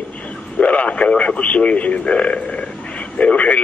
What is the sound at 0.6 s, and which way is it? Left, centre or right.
Speech, left.